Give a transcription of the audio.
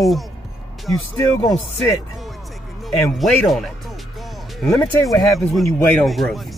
You still gonna sit and wait on it. And let me tell you what happens when you wait on growth.